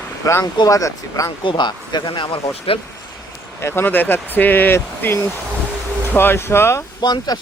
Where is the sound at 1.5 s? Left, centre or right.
Left.